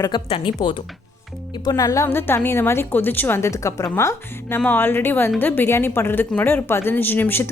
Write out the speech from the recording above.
Cup தண்ணி போதும். இப்போ நல்லா வந்து தண்ணி இந்த மாதிரி கொதிச்சு வந்ததுக்கப்புறமா நம்ம ஆல்ரெடி வந்து பிரியாணி பண்ணுறதுக்கு முன்னாடி ஒரு 15 நிமிஷத்துக்கு.